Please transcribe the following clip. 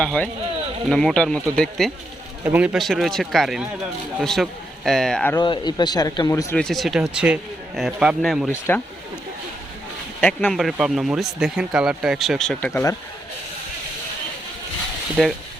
হয়, মানে মোটার মতো দেখতে। এবং এই পাশে রয়েছে কারেন্ট। দর্শক, আরও এই পাশে আরেকটা মরিচ রয়েছে, সেটা হচ্ছে পাবনায় মরিচটা, এক নম্বরের পাবনা মরিচ। দেখেন কালারটা 100 100 একটা কালার। এটা।